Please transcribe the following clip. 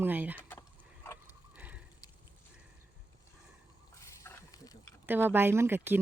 มื่อยล่ะ แต่ว่าใบมันก็กิน